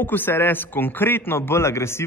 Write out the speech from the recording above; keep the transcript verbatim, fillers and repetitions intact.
Focus R S konkretno bolj agresiven.